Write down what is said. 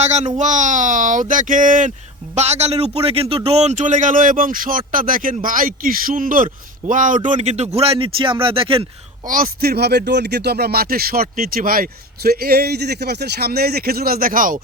বাগান, ওয়াও, দেখেন বাগানের উপরে কিন্তু ড্রোন চলে গেল এবং শটটা দেখেন ভাই কি সুন্দর। ওয়াও, ড্রোন কিন্তু ঘুরায় নিচ্ছি আমরা, দেখেন অস্থিরভাবে ড্রোন কিন্তু আমরা মাঠে শট নিচ্ছি ভাই। সো এই যে দেখতে পাচ্ছেন সামনে এই যে খেজুর গাছ দেখাও।